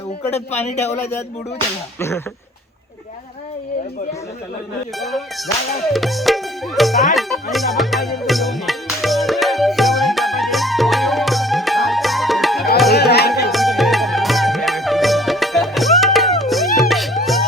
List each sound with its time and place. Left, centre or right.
0.3 s a man's voice: left
2.0 s speech: centre
4.9 s music: centre
12.9 s music: left
13.5 s music: centre